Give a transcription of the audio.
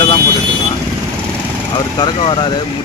தான் போட்டுட்ருக்கான். அவர் திறக்க வராரு.